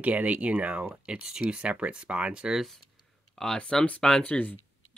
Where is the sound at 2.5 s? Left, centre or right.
Centre.